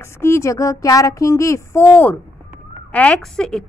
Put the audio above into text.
की जगह क्या रखेंगे, 4, x।